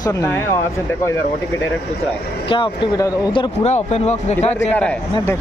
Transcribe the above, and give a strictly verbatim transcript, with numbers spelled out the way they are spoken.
नहीं है ऑप्शन देखो इधर O T P direct पूछ रहा है। क्या O T P? उधर पूरा ओपन बॉक्स देखा, दिखा रहा है। मैं।